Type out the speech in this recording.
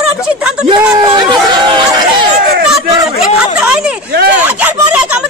সিদ্ধান্ত নিতে বাধ্য হয়নি। একের পর এক।